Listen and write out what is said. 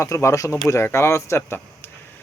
মাত্র 1290 টাকা। কালার আছে চারটা।